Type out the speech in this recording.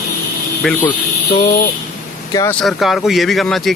बिल्कुल। तो क्या सरकार को ये भी करना चाहिए?